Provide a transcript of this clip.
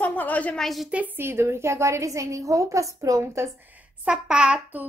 É uma loja mais de tecido, porque agora eles vendem roupas prontas, sapatos.